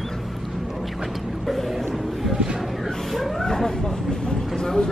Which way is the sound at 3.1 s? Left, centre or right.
Centre.